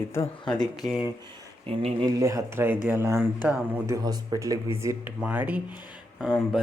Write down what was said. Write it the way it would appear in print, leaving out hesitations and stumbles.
ಇತ್ತು. ಅದಕ್ಕೆ ನೀನು ಇಲ್ಲೇ ಹತ್ತಿರ ಇದೆಯಲ್ಲ ಅಂತ ಮೋದಿ ಹಾಸ್ಪಿಟ್ಲಿಗೆ ವಿಸಿಟ್ ಮಾಡಿ.